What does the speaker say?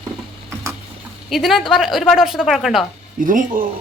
ഇതിന് ഒരുപാട് വർഷത്തെ പഴക്കമുണ്ടോ? ഇതും.